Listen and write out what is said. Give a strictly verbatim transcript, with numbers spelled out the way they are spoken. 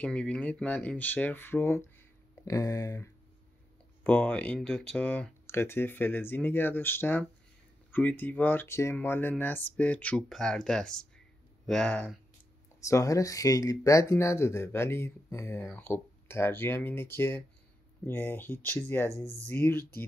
که می‌بینید من این shelf رو با این دوتا قطعه فلزی نگه داشتم روی دیوار که مال نصب چوب پرده است و ظاهر خیلی بدی نداده، ولی خب ترجیحم اینه که هیچ چیزی از این زیر.